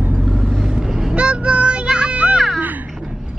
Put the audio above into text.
Good morning.